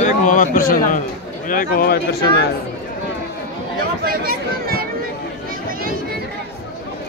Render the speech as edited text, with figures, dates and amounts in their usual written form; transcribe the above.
A ver cómo va el personal. Voy a ver cómo va el personal.